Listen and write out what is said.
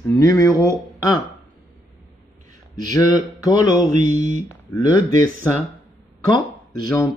Numéro 1. Je colorie le dessin quand.